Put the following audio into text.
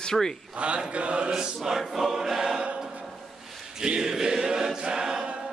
3. I've got a smartphone app. Give it a tap.